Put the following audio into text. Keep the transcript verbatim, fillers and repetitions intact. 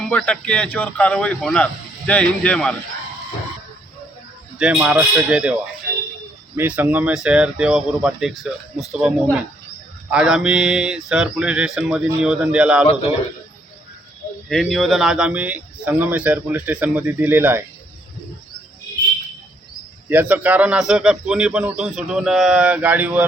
शंभर टक्के याच्यावर कारवाई होणार. जय हिंद, जय महाराष्ट्र. जय महाराष्ट्र, जय देवा. मी संगमनेर शहर देवा ग्रुप अध्यक्ष मुस्तफा मोमीन. आज आम्ही शहर पोलीस स्टेशनमध्ये निवेदन द्यायला आलो होतो. हे निवेदन आज आम्ही संगमनेर शहर पोलीस स्टेशनमध्ये दिलेलं आहे. याचं कारण असं का कोणी पण उठून सुटून अं, गाडीवर.